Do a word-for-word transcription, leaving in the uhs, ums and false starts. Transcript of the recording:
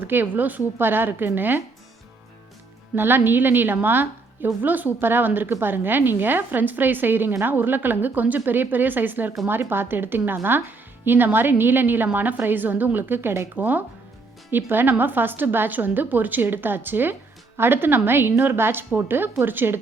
எவ்வளோ சூப்பராக இருக்குன்னு. நல்லா நீள நீளமாக எவ்வளோ சூப்பராக வந்திருக்கு பாருங்கள். நீங்கள் ஃப்ரெஞ்ச் ஃப்ரை செய்கிறீங்கன்னா உருளைக்கிழங்கு கொஞ்சம் பெரிய பெரிய சைஸில் இருக்க மாதிரி பார்த்து எடுத்திங்கன்னா தான் இந்த மாதிரி நீள நீளமான ஃப்ரைஸ் வந்து உங்களுக்கு கிடைக்கும். இப்போ நம்ம ஃபஸ்ட்டு பேட்ச் வந்து பொரித்து எடுத்தாச்சு. அடுத்து நம்ம இன்னொரு பேட்ச் போட்டு பொரித்து எடுத்து.